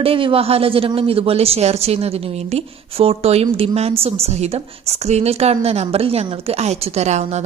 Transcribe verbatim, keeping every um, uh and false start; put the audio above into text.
വിവാഹാലോചനകളും ഇതുപോലെ ഷെയർ ചെയ്യുന്നതിനു വേണ്ടി ഫോട്ടോയും ഡിമാൻഡ്സും സഹിതം സ്ക്രീനിൽ കാണുന്ന നമ്പറിൽ ഞങ്ങൾക്ക് അയച്ചു തരാവുന്നതാണ്.